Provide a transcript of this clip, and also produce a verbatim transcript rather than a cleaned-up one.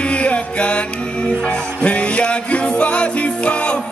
อกัน พยานคือฟ้าที่เฝ้า